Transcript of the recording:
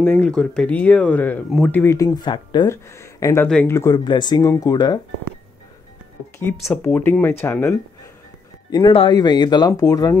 வந்து எங்களுக்கு ஒரு பெரிய ஒரு motivating factor and அது எங்களுக்கு ஒரு பிளெஸ்ஸிங்கும் கூட. Keep supporting my channel. என்னடா இவன் இதெல்லாம் போடுறான்னு.